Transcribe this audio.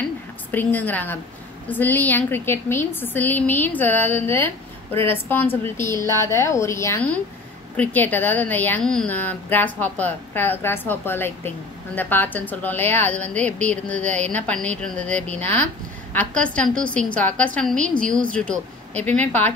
ஸ்ப்ரிங்குங்கிறாங்க. Silly young cricket means, silly means அதாவது வந்து ஒரு ரெஸ்பான்சிபிலிட்டி இல்லாத ஒரு யங் கிரிக்கெட், அதாவது அந்த young grasshopper like thing, அந்த பார்ட்ஸ்ன்னு சொல்கிறோம் இல்லையா, அது வந்து எப்படி இருந்தது, என்ன பண்ணிட்டு இருந்தது அப்படின்னா accustomed to sing. So accustomed means used to. எப்பயுமே பாட்டு.